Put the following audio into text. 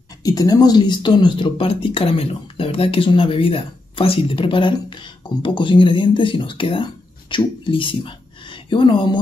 Y tenemos listo nuestro party caramelo. La verdad que es una bebida fácil de preparar, con pocos ingredientes y nos queda chulísima. Y bueno, vamos.